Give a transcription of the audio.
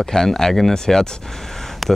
Kein eigenes Herz.